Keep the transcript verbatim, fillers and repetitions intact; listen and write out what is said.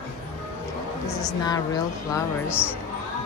This is not real flowers.